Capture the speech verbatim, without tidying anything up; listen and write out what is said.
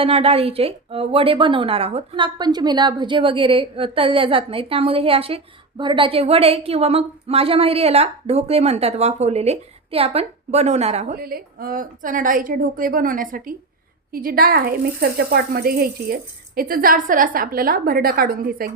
चणा डाळीचे वडे बनवणार आहोत. नागपंचमीला भजे वगैरे तळल्या जात नाहीत, त्यामुळे हे असे भरडाचे वडे किंवा मग माझ्या माहेरी याला ढोकळे म्हणतात वाफवलेले, ते आपण बनवणार आहोत. चणा डाळीचे ढोकळे बनवण्यासाठी ही जी डाळ आहे मिक्सरच्या पॉटमध्ये घ्यायची आहे. याचं जाडसर असं आपल्याला भरडा काढून घ्यायचा आहे.